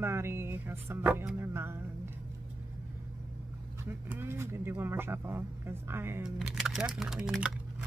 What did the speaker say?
Somebody has somebody on their mind. I'm gonna do one more shuffle because I am definitely